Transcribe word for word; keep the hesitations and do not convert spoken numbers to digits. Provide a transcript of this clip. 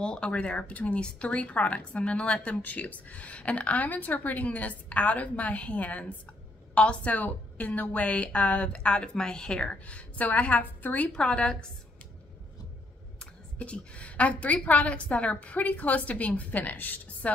Over there between these three products. I'm gonna let them choose. And I'm interpreting this out of my hands, also in the way of out of my hair. So I have three products. Itchy. I have three products that are pretty close to being finished. So